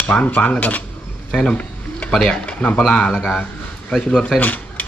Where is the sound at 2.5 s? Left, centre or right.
Left.